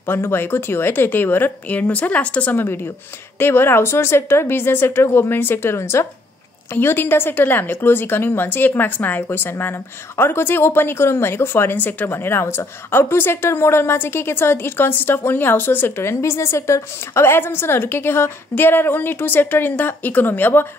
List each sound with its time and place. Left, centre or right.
0.0 s a woman's voice: left
2.5 s a woman's voice: left
16.1 s a woman's voice: left